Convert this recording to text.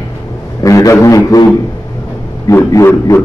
And it doesn't include your